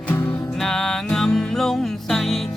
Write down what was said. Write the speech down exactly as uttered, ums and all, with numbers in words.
หน้างำลงใส่